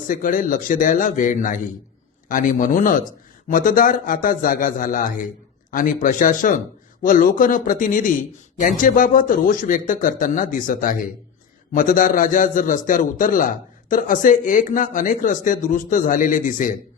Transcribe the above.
समस्येकडे लक्ष द्यायला वेळ नाही आणि म्हणूनच मतदार आता जागा झाला आहे आणि प्रशासन व लोकप्रतिनिधी यांचेबाबत रोष व्यक्त करताना दिसत आहे. मतदार राजा जर रस्त्यावर उतरला तर असे एक ना अनेक रस्ते दुरुस्त झालेले दिसेल.